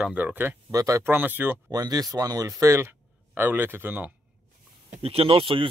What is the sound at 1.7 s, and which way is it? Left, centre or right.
Speech, right.